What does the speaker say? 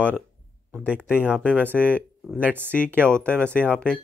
और देखते हैं यहाँ पे, वैसे let's see क्या होता है। वैसे यहाँ पे।